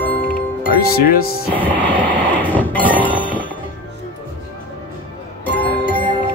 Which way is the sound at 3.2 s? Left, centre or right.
Centre.